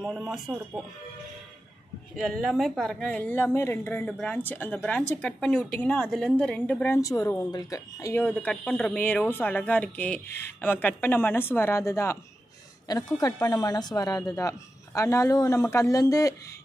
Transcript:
3 மாதம் இருக்கும். இது எல்லாமே பாருங்கள், எல்லாமே ரெண்டு ரெண்டு பிரான்ச். அந்த பிரான்ச்சை கட் பண்ணி விட்டிங்கன்னா அதுலேருந்து 2 பிரான்ச் வரும் உங்களுக்கு. ஐயோ இது கட் பண்ணுறோமே, ரோஸ் அழகாக இருக்கே, நம்ம கட் பண்ண மனசு வராதுதா. எனக்கும் கட் பண்ண மனசு வராதுதா. ஆனாலும் நமக்கு அதுலேருந்து